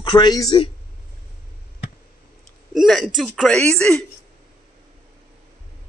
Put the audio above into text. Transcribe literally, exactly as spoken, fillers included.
Crazy. Nothing too crazy.